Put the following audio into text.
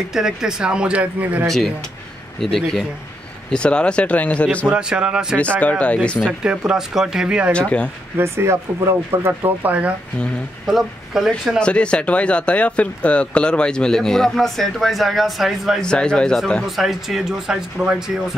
देखते देखते शाम हो जाए, इतनी वैरायटी है। ये देखिए, ये शरारा सेट रहेंगे सर, ये पूरा शरारा सेट आएगा, स्कर्ट आएगी इसमें। सकते हैं, पूरा स्कर्ट हैवी आएगा। ठीक है। वैसे ही आपको पूरा ऊपर का टॉप आएगा। मतलब कलेक्शन। सर ये सेट वाइज आता है या फिर कलर वाइज मिलेंगे? पूरा अपना सेट वाइज आएगा, size wise size wise आता है। उनको साइज चाहिए, जो साइज प्रोवाइड चाहिए वो।